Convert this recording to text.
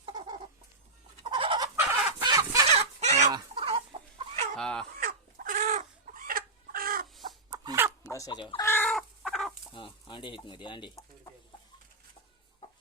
हा हा, बस याच्यावर. हां, अंडे आहेत मध्ये अंडे.